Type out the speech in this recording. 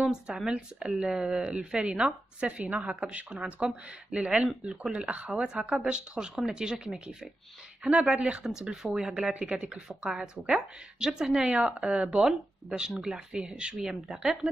استعملت الفرينة سفينة هكا باش يكون عندكم للعلم لكل الأخوات، هكا باش تخرج لكم نتيجة كما كيفي. هنا بعد اللي خدمت بال fouet قلعت لي كاع ديك الفقاعات وكاع، جبت هنايا bol باش نقلع فيه شوية من الدقيق.